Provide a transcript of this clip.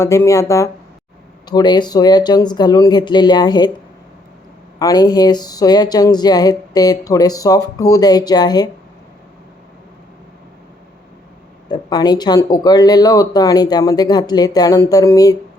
मध्ये मी आता थोडे सोया चंक्स घालून घेतलेले आहेत आणि हे सोया चंक्स जे आहेत ते थोडे सॉफ्ट होऊ द्यायचे आहे. तर पाणी छान उकळलेलं होतं आणि त्यामध्ये घातले. त्यानंतर मी